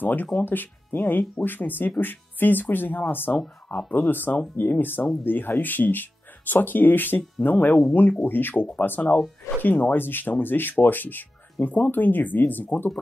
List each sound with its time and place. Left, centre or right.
0.0 s speech: left